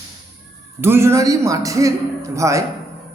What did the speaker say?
দুইজনারই মাঠের ভাই।